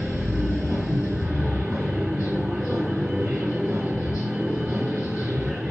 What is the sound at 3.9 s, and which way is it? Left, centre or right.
Music, centre.